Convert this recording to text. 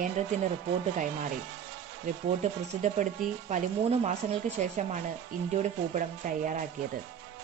കേന്ദ്രത്തിന് റിപ്പോർട്ട് കൈമാറി. റിപ്പോർട്ട് പ്രസിദ്ധപ്പെടുത്തി 13 മാസങ്ങൾക്ക് ശേഷമാണ് ഇന്ത്യയുടെ ഭൂപടം തയ്യാറാക്കിയത്.